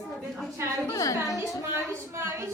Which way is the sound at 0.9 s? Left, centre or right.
Left.